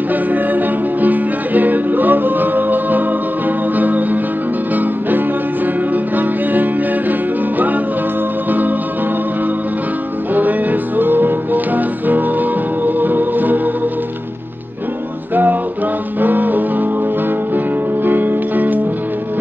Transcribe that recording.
La angustia y el dolor. Me está diciendo también tienes tu valor. Por eso, corazón, busca otro amor.